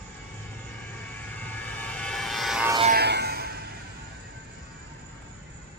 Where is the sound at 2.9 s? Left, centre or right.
Right.